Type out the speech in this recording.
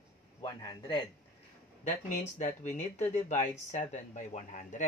100. That means that we need to divide 7 by 100.